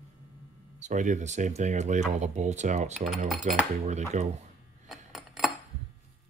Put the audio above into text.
So I did the same thing. I laid all the bolts out so I know exactly where they go.